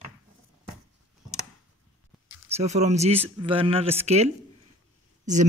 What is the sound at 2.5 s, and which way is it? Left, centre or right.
Speech, centre.